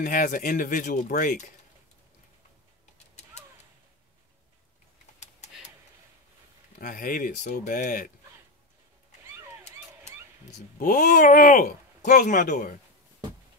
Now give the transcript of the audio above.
Has an individual break. I hate it so bad. It's bull. Close my door.